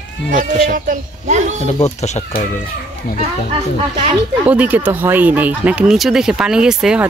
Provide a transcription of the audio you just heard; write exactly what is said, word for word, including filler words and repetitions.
বত্তা শাক, এটা বত্তা শাক কয়। ওদিকে তো হয়ই নেই, নাকি নিচু দেখে পানি গেছে।